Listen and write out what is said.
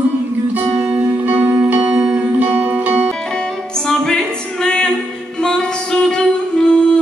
Götür. Sabretmeye maksudunu.